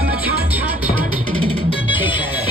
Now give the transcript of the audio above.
ठीक है।